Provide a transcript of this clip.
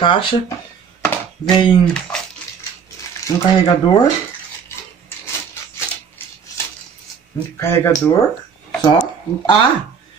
Caixa vem um carregador. Um carregador só. Ah!